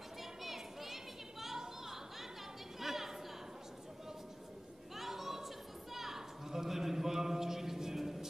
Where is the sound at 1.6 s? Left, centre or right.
Centre.